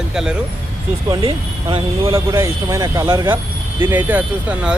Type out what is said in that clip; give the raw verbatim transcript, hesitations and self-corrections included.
Colour చూసుకోండి. మన హిందువులకు కూడా ఇష్టమైన కలర్గా దీన్ని అయితే చూస్తున్నారు.